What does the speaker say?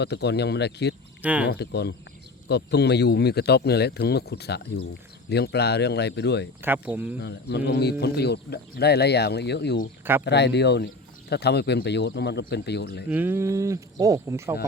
แต่ก่อนยังไม่ได้คิด อ่า เนาะแต่ก่อนก็เพิ่งมาอยู่มีกระต๊อบนี่แหละถึงมาขุดสระอยู่ เลี้ยงปลาเลี้ยงอะไรไปด้วย ครับผม นั่นแหละมันก็มีผลประโยชน์ได้หลายอย่างเลยเยอะอยู่ ครับผม ไร่เดียวนี่ถ้าทำให้เป็นประโยชน์มันก็เป็นประโยชน์เลย อืมโอ้ผมชอบ